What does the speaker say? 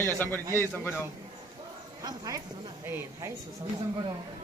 也上过的，你也上过的哦。他说他也是上的，哎，他也是上。你上过的。